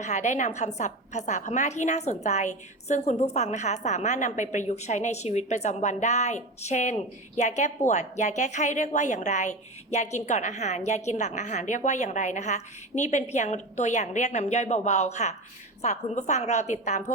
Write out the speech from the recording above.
นะคะได้นำคำศัพท์ภาษาพม่าที่น่าสนใจ ซึ่งคุณผู้ฟังนะคะสามารถนำไปประยุกต์ใช้ในชีวิตประจำวันได้ เช่น ยาแก้ปวด ยาแก้ไข้เรียกว่าอย่างไร ยากินก่อนอาหาร ยากินหลังอาหารเรียกว่าอย่างไรนะคะ นี่เป็นเพียงตัวอย่างเรียกน้ำย่อยเบาๆค่ะ ฝากคุณผู้ฟังรอติดตามพวก